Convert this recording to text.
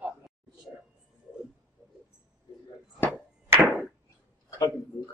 Fucking.